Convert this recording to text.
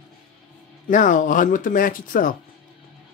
Now, on with the match itself.